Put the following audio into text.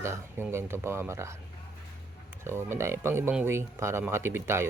Yung ganitong pamamaraan. So madami pang ibang way para makatipid tayo.